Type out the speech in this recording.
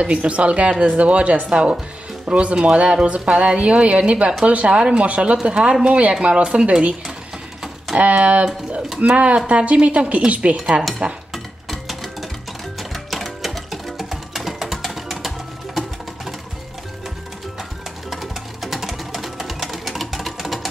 بگیرم، سالگرد ازدواج است و روز مادر، روز پدر، یا یعنی به قول شوهر ماشاءالله تو هر ماه یک مراسم داری. ما ترجیح می‌دم که ایش بهتر است.